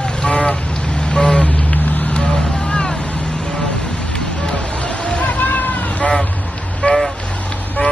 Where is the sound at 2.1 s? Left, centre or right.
Left.